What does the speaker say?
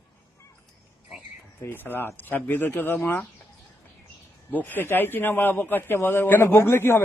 এই শালা আচ্ছা বেদো তো মা, বকতে চাইছি না বাড়া, বকাচ্ছে বদর। কেন বকলে কি হবে?